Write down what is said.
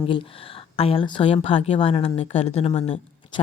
അയാൾ സ്വയം ഭാഗ്യവാനാണെന്ന് കരുതണമെന്ന്.